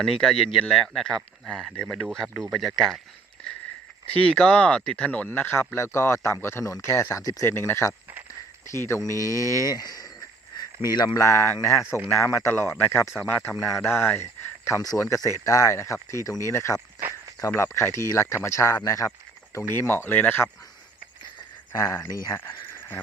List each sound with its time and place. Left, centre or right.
0.0 s speech: centre
4.0 s speech: centre
21.8 s speech: left
22.7 s a sound: left